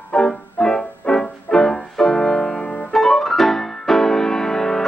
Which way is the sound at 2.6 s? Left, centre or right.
Left.